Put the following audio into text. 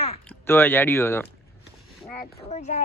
તો જાડ્યો હતો. તું.